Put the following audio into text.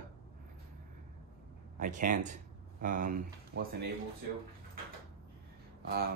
I can't, wasn't able to.